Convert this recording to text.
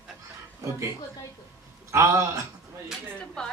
Okay.